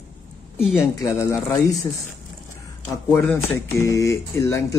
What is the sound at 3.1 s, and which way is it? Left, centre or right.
Speech, centre.